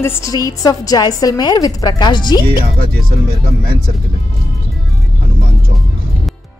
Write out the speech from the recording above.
The streets of Jaisalmer with Prakash ji. ये यहाँ का जैसलमेर का मेन सर्किल है, हनुमान चौक।